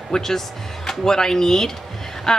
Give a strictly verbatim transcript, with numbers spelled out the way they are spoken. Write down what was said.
Which is what I need.